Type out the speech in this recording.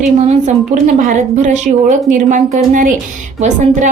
म्हणून संपूर्ण भारतभर अशी ओळख निर्माण करणारे वसंतराव.